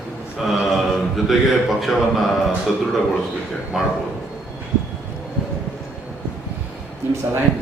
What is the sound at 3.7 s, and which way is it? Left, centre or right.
Speech, centre.